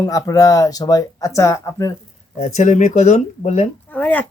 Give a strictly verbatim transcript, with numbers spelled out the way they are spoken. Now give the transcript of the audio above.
আপনারা সবাই, আচ্ছা আপনার আহ, ছেলে মেয়ে কজন বললেন? আমার।